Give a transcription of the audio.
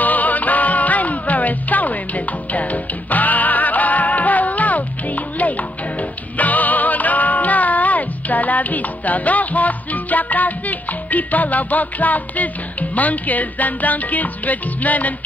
No, no. I'm very sorry, mister. Bye-bye. Well, I'll see you later. No, no. Now, hasta la vista. The horses, jackasses, people of all classes, monkeys and donkeys, rich men and